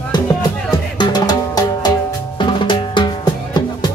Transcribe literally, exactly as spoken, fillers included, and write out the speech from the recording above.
(no speech)